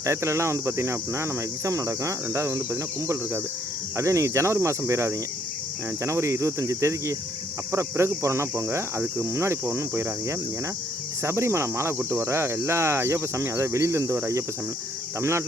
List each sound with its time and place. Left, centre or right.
0.0 s speech: right
3.9 s speech: right